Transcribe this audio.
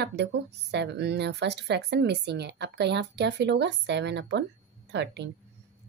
आप देखो first fraction missing है आपका, यहाँ क्या फिल होगा 7/13।